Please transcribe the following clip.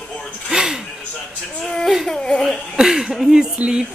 He's sleeping.